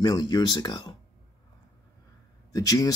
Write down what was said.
Million years ago. The genus